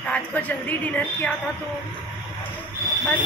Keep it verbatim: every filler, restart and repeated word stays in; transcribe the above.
रात को जल्दी डिनर किया था तो बस।